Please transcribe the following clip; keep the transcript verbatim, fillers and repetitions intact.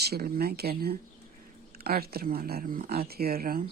Yeşilime gene artırmalarımı atıyorum.